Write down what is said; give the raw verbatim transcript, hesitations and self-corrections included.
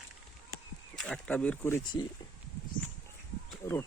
একটা বের করেছি।